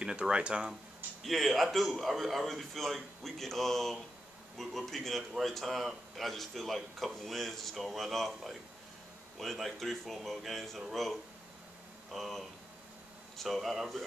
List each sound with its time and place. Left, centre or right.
0.0 s speech: centre
1.2 s speech: centre